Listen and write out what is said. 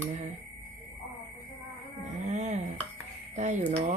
นะคะ ได้อยู่เนาะ